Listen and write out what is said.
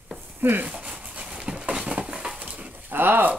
Oh.